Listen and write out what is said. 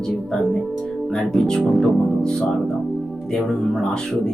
జీవితాన్ని నడిపించుకుంటూ ముందుకు సాగుదాం. దేవుడు మిమ్మల్ని ఆశీర్వదించి.